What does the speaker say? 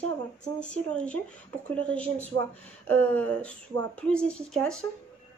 Avant d'initier le régime pour que le régime soit plus efficace.